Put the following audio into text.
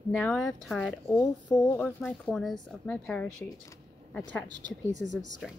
Now I have tied all four of my corners of my parachute attached to pieces of string.